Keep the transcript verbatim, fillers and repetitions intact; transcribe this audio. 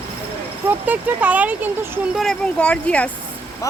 প্রত্যেকটা কালারই কিন্তু সুন্দর এবং গর্জিয়াস।